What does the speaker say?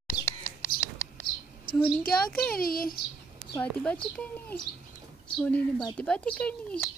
सोनी क्या कर रही है? बातें बातें करनी है सोनी ने, बातें बातें करनी है।